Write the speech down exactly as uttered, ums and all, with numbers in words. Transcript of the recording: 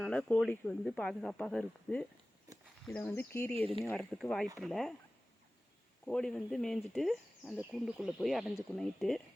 அதனால் கோழிக்கு வந்து பாதுகாப்பாக இருக்குது. இதில் வந்து கீரி எதுவுமே வர்றதுக்கு வாய்ப்பில்லை. கோழி வந்து மேய்ஞ்சிட்டு அந்த கூண்டுக்குள்ளே போய் அடைஞ்சிக்கும் நைட்டு.